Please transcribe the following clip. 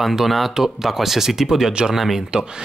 Abbandonato da qualsiasi tipo di aggiornamento.